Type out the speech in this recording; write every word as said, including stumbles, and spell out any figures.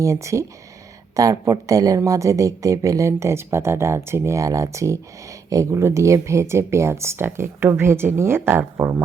নিয়েছি। তারপর তেলের মাঝে দেখতে পেলেন তেজপাতা, দারচিনি, এলাচি এগুলো দিয়ে ভেজে পেঁয়াজটাকে একটু ভেজে নিয়ে তারপর।